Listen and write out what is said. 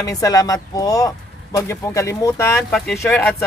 Maraming salamat po. Huwag niyo pong kalimutan, paki-share at